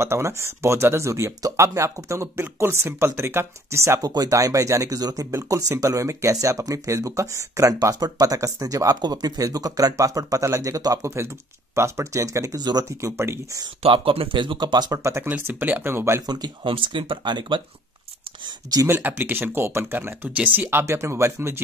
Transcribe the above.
पता होना बहुत ज्यादा जरूरी है। तो अब मैं आपको बताऊंगा बिल्कुल सिंपल तरीका जिससे आपको कोई दाएं बाएं जाने की जरूरत नहीं, बिल्कुल सिंपल वे में कैसे आप अपनी फेसबुक का करंट पासवर्ड पता कर सकते हैं। जब आपको अपनी फेसबुक का करंट पासवर्ड पता लग जाएगा तो आपको Facebook password change करने की जरूरत ही क्यों पड़ेगी। तो आपको अपने फेसबुक का पासवर्ड पता करने के लिए सिंपली अपने मोबाइल फोन की होम स्क्रीन पर आने के बाद जीमेल एप्लीकेशन को ओपन करना है। तो जैसे ही आप भी अपने मोबाइल फोन में